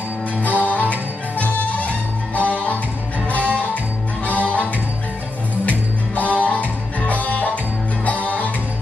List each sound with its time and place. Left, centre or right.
0.4 s music: left
5.7 s music: left